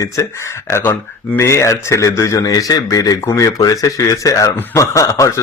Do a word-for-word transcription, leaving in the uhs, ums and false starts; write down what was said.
নিচ্ছে। এখন মেয়ে আর ছেলে দুইজনে এসে বেডে ঘুমিয়ে পড়েছে, শুয়েছে, আর মা অসুস্থ।